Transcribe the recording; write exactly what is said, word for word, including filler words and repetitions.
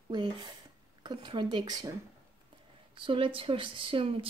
with contradiction. So let's first assume it's